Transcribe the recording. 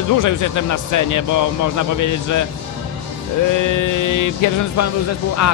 Dłużej już jestem na scenie, bo można powiedzieć, że pierwszym zespołem był zespół.